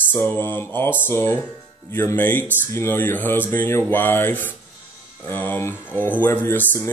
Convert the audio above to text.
So also your mates, you know, your husband, your wife, or whoever your